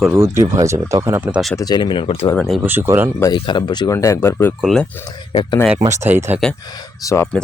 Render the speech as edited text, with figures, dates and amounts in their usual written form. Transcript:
করবে, উদ্গ্রীব হয়ে যাবে। তখন আপনি তার সাথে চাইলে মিলন করতে পারবেন। এই বশীকরণ বা এই খারাপ বশীকরণটা একবার প্রয়োগ করলে একটা না এক মাস স্থায়ী থাকে। সো আপনি।